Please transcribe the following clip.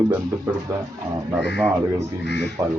ബന്ധപ്പെടുത്ത നടന്ന ആളുകൾക്ക് ഇന്ന് പല.